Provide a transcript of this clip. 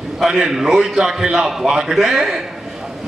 અને લોહી ચાખેલા વાઘને.